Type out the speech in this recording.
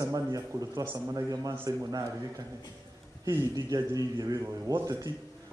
Gũcemania kũndũ twacemanagia Man Simon na aririkane hihi ndingĩanjĩrĩirie wĩra ũyũ wa ũteti.